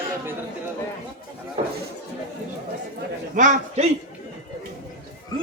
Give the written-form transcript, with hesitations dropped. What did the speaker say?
ಮಾ ಜೈ.